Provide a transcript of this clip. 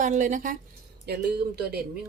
วันเลยนะคะ อย่าลืมตัวเด่นวิ่ง